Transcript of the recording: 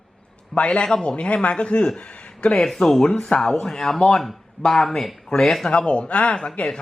ใบแรกครับผมที่ให้มาก็คือเกรด0สาวกแห่งอามอนบาเมดเกรสนะครับผมสังเกต